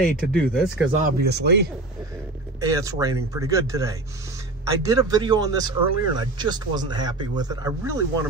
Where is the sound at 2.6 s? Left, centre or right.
Centre.